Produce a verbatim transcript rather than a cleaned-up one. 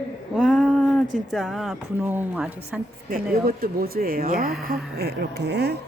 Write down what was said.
와, 진짜 분홍 아주 산뜻하네요. 네, 이것도 모주예요. 이야. 컵, 네, 이렇게.